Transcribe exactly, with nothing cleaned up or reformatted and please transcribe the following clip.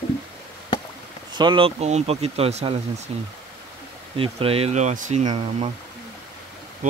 Solo con un poquito de sal es sencillo. Y freírlo así nada más.